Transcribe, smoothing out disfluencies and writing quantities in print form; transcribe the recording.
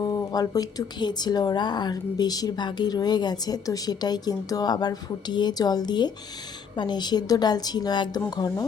অল্প একটু খেয়েছিল ওরা, আর বেশিরভাগই রয়ে গেছে। তো সেটাই কিন্তু আবার ফুটিয়ে জল দিয়ে, মানে সেদ্ধ ডাল ছিল একদম ঘন।